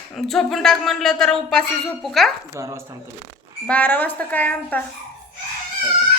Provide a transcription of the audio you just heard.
झोपून टाक म्हणलं तर उपाशी झोपू का? 12 वाजता आणतो. 12 वाजता काय आणता? काय?